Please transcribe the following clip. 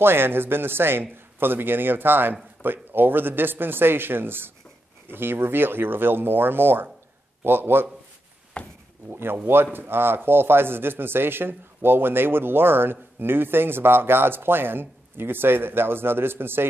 Plan has been the same from the beginning of time, but over the dispensations, he revealed more and more. What qualifies as a dispensation? Well, when they would learn new things about God's plan, you could say that that was another dispensation.